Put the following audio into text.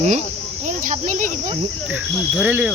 ঝাঁপ মেরে দিব। ধরে।